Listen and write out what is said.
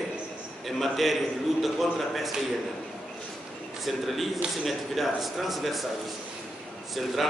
Em matéria de luta contra a pesca ilegal. Centraliza-se em atividades transversais, centrando.